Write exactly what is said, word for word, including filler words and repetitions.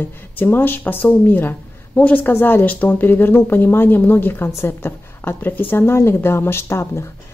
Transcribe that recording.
Димаш – посол мира. Мы уже сказали, что он перевернул понимание многих концептов, от профессиональных до масштабных.